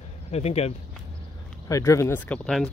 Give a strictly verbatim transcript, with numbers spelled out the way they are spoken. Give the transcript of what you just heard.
I think I've probably driven this a couple times.